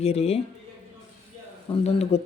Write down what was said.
ಉಂದೊಂದು.